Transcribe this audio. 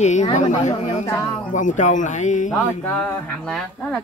Gì? Vòng tròn lại. Đó hầm nè. Đó là.